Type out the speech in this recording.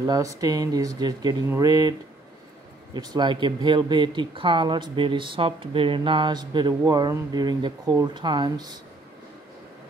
Last end is just getting red. It's like a velvety colors, very soft, very nice, very warm during the cold times.